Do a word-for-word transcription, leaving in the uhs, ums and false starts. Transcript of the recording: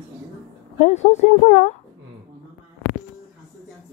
Eh, so simple ah.